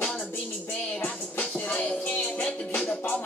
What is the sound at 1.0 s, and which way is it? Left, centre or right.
Music, left.